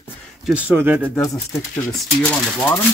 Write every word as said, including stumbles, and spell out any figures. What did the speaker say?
just so that it doesn't stick to the steel on the bottom.